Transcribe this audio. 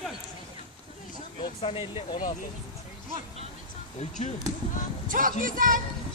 90 50 16. Öykü. Çok güzel.